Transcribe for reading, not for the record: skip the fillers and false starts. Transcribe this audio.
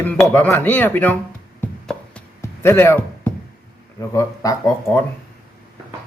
บอกประมาณนี้พี่น้อง เสร็จแล้ว เราก็ตักออกก่อน